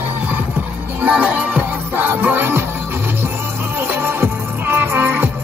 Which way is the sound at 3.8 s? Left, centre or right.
Right.